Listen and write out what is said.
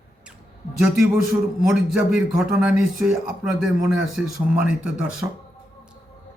জ্যোতি বসুর মরিচঝাঁপির ঘটনা নিশ্চয়ই আপনাদের মনে আছে সম্মানিত দর্শক।